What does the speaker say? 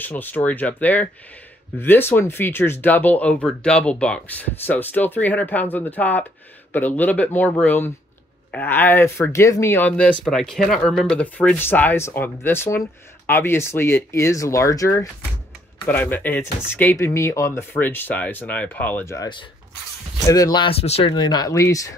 Additional storage up there. This one features double over double bunks. So still 300 pounds on the top, but a little bit more room. Forgive me on this, but I cannot remember the fridge size on this one. Obviously, it is larger, but it's escaping me on the fridge size, and I apologize. And then last but certainly not least,